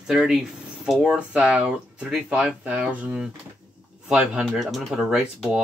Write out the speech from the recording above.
34,000, 35,500. I'm going to put a rice block.